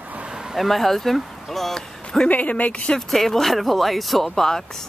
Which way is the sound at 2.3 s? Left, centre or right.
Left.